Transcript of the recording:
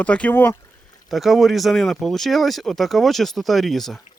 Така во різанина получилась, отакова чистота різа.